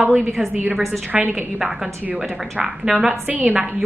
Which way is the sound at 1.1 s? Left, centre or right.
Right.